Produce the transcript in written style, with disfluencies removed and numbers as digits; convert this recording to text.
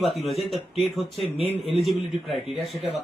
বাতিল হয়ে যায়। তো টেট হচ্ছে main eligibility criteria, সেটা।